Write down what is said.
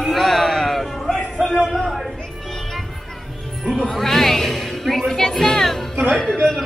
Road. All right, race against them. Try together.